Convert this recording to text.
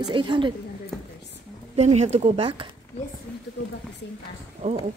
It's 800. 300 meters. Then we have to go back? Yes, we have to go back the same path. Oh,